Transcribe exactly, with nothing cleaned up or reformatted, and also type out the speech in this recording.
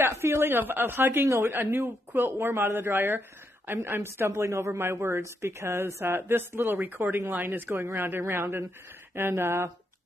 That feeling of, of hugging a, a new quilt warm out of the dryer. I'm, I'm stumbling over my words because uh, this little recording line is going round and round, and, and uh,